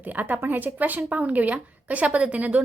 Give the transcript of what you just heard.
आता आपण ह्याचे क्वेश्चन पाहून घेऊया, कशा पद्धतीने दोन.